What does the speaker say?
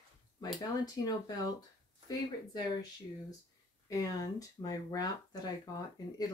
My Valentino belt, favorite Zara shoes, and my wrap that I got in Italy.